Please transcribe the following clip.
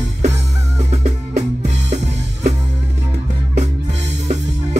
(no speech)